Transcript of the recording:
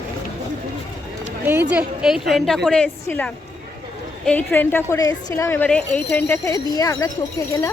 এই যে এই ট্রেনটা করে এসেছিলাম, এই ট্রেনটা করে এসেছিলাম। এবারে এই ট্রেনটাকে দিয়ে আমরা চটকে গেলাম।